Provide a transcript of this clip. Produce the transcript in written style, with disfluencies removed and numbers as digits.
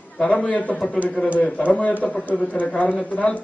தரம் உயர்த்தப்பட்டிருக்கிறது. தரம் உயர்த்தப்பட்டிருக்கிற காரணத்தினால்.